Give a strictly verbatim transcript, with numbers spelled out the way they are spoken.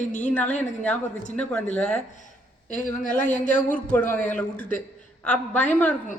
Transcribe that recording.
நீனாலும் எனக்கு ஞாபகம் இருக்குது, சின்ன குழந்தையில இவங்க எல்லாம் எங்கேயாவது ஊருக்கு போயிடுவாங்க எங்களை விட்டுட்டு. அப்போ பயமாக இருக்கும்.